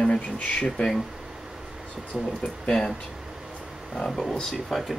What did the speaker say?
Damage and shipping, so it's a little bit bent, but we'll see if I can